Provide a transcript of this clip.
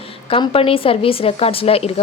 Company service ரெக்கார்ட்ஸில் இருக்க.